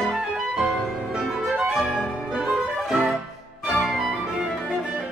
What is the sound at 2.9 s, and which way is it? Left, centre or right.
Music, right.